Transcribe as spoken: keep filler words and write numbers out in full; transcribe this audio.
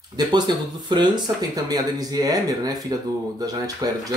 Depois tem o Dudu França, tem também a Denise Emmer, né, filha do, da Janete Clair do